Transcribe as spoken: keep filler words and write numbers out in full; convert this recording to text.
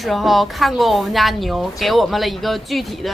时候看过我们家牛，给我们了一个具体的。